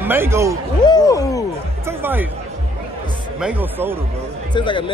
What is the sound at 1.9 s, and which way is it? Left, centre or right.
Speech, centre.